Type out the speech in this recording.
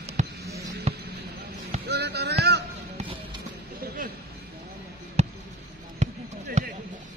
Yuk, lihat orang yuk.